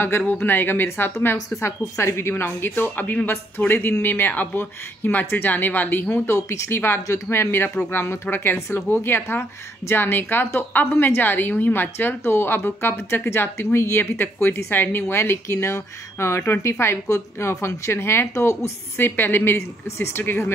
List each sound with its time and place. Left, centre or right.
0.4 s a woman's voice: left
2.0 s a woman's voice: left
6.2 s speech: left
9.0 s a woman's voice: left
15.4 s a woman's voice: left
18.9 s a woman's voice: left